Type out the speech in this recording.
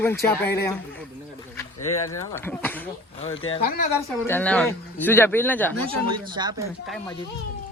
पण चहा प्यायला या. सांग ना जरा. त्यांना सुजा पिल ना चहा. चहा प्यायची काय मजा.